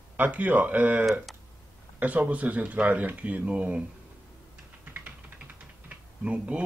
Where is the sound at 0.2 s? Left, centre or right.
Right.